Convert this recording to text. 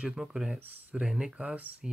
रहने का।